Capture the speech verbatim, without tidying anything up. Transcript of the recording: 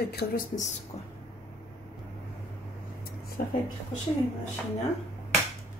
خضروس من السكر. صافي كلشي الماشينه.